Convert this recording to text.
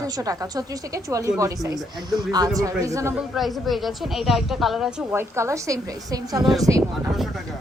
1800 টাকা, 36 থেকে 44 body size. একদম। আচ্ছা, রিজনেবল প্রাইসে পেয়ে যাচ্ছেন। এটা একটা কালার আছে white colour, same price, same salwar, same. 1800 টাকা।